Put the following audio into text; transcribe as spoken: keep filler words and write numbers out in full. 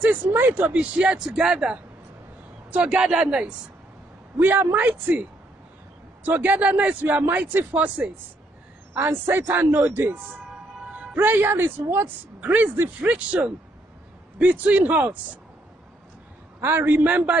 Is meant to be shared together. Togetherness. We are mighty. Togetherness, we are mighty forces. And Satan knows this. Prayer is what greases the friction between us. And remember.